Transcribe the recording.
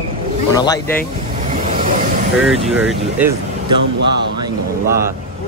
On a light day. Heard you, heard you. It's dumb loud, I ain't gonna lie.